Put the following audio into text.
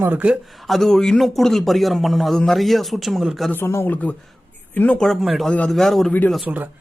இருக்குது. அது இன்னும் கூடுதல் பரிகாரம் பண்ணணும். அது நிறைய சூட்சமங்கள் இருக்குது. அது சொன்னால் உங்களுக்கு இன்னும் குழப்பமாயிடும். அது வேற ஒரு வீடியோவில் சொல்கிறேன்.